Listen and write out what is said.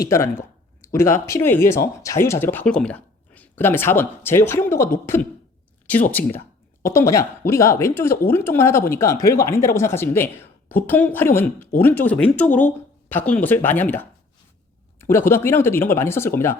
있다라는 거. 우리가 필요에 의해서 자유자재로 바꿀 겁니다. 그 다음에 4번 제일 활용도가 높은 지수 법칙입니다. 어떤 거냐? 우리가 왼쪽에서 오른쪽만 하다 보니까 별거 아닌데라고 생각하시는데 보통 활용은 오른쪽에서 왼쪽으로 바꾸는 것을 많이 합니다. 우리가 고등학교 1학년 때도 이런 걸 많이 썼을 겁니다.